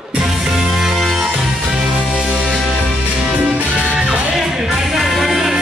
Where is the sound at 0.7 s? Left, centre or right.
Centre.